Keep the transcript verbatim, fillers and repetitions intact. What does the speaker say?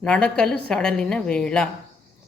నడకలు సడలిన వేళ.